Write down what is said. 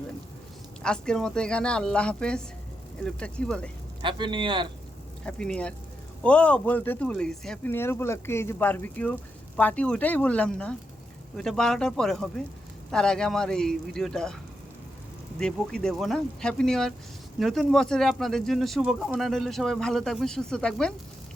আজকের মতো এখানে আল্লাহ হাফেজ। এই লোকটা কি বলে? Happy new year. Happy new year. ও বলতে তো ভুলে গেছি, happy new year উপলক্ষে এই যে বারবিকিউ পার্টি, ওইটাই বললাম না, ওইটা 12টার পরে হবে। তার আগে আমার এই ভিডিওটা দেবো কি দেবো না। Happy new year, নতুন বছরে আপনাদের জন্য শুভকামনা রইল। সবাই ভালো থাকবেন, সুস্থ থাকবেন।